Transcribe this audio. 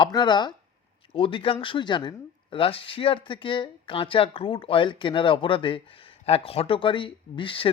আপনারা অধিকাংশই জানেন, রাশিয়ার থেকে কাঁচা ক্রুড অয়েল কেনার অপরাধে এক হঠকারী বিশ্বের।